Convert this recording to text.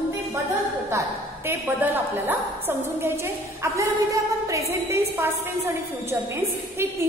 ते बदल होतात, ते बदल आपल्याला समजून घ्यायचे. आपल्याला माहिती आहे, आपण present tense, past tense आणि फ्युचर टेन्स हे तीन.